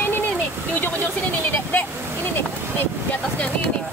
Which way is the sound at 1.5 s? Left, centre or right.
Left.